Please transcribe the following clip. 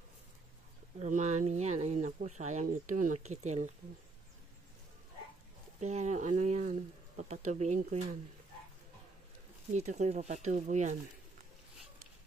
Rumami yan. Ay naku, sayang ito. Nakitil ko. Pero ano yan, papatubiin ko yan. Dito ko ipapatubo yan.